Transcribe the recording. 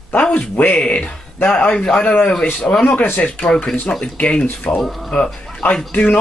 That was weird. That I don't know. I'm not going to say it's broken. It's not the game's fault, but I do not.